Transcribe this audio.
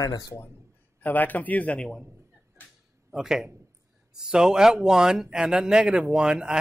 Minus 1. Have I confused anyone? Okay. So at 1 and at negative 1, I